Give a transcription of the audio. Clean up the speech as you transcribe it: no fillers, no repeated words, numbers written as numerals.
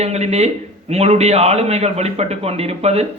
உங்களுடைய ஆளுமைகள் வெளிப்பட்டு கொண்டிருப்பது.